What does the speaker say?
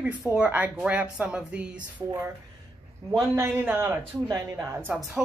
Before I grabbed some of these for $1.99 or $2.99. So I was